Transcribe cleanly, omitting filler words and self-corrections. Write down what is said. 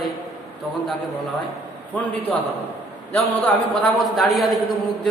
তখন তাকে বলা হয় খণ্ডিত আচরণ। যেমন মতো আমি কথা বলছি, দাঁড়িয়ে আছি, শুধু মুখ দিয়ে।